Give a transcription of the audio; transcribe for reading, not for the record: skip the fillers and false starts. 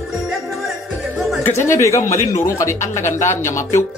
Gajaŋe be ga Mali noron xadi, Alla ga nda ɲama pew.